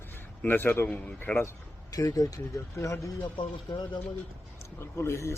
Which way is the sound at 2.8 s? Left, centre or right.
Left.